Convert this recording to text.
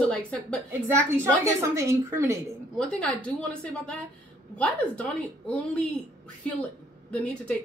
To like send, but exactly, he's trying to get something incriminating. One thing I do want to say about that, why does Donnie only feel the need to take